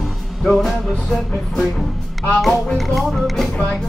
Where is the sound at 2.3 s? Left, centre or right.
Centre.